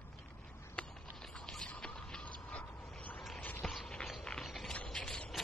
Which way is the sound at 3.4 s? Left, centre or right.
Left.